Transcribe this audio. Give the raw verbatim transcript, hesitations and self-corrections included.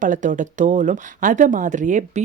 பழத்தோட தோலும் அது மாதிரியே.